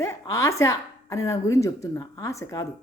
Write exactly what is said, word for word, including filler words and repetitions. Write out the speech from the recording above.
ఆశ అనే దాని గురించి చెప్తున్నా, ఆశ కాదు.